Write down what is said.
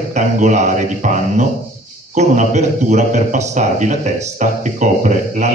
Rettangolare di panno con un'apertura per passarvi la testa che copre la